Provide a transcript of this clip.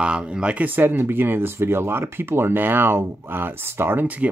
And like I said in the beginning of this video, a lot of people are now starting to get